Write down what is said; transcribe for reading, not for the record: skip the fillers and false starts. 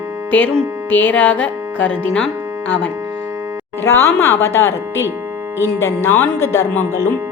பெரும் பேறாக கருதினான் அவன். ராம அவதாரத்தில் இந்த 4 தர்மங்களும்